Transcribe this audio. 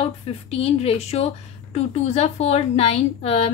15 ratio 2 2 ज़ा 4 9।